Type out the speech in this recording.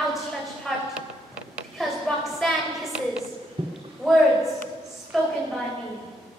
Outstretched heart, because Roxane kisses words spoken by me.